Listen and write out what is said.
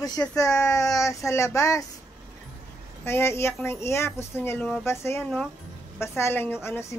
Siya sa labas. Kaya iyak ng iyak. Gusto niya lumabas. Ayan, no? Basa lang yung ano si